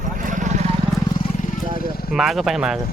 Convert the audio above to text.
माग पाय माग.